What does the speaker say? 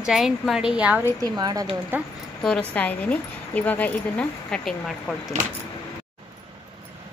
Joint ಮಾಡಿ ಯಾವ ರೀತಿ ಮಾಡೋದು ಅಂತ ತೋರಿಸ್ತಾ ಇದ್ದೀನಿ. ಇವಾಗ ಇದನ್ನು ಕಟ್ಟಿಂಗ್ ಮಾಡ್ಕೊಳ್ತೀನಿ.